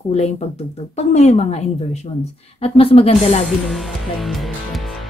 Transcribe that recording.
Kulay yung pagtugtog pag may mga inversions. At mas maganda lagi ninyo i-apply yung inversions.